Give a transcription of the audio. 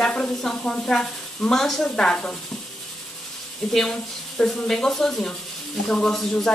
Dá proteção contra manchas d'água. E tem um perfume bem gostosinho. Então eu gosto de usar.